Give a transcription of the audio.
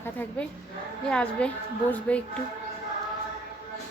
থাকবে, দিয়ে আসবে, বসবে একটু।